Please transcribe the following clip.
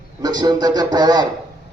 Laxman Tatya Pawar.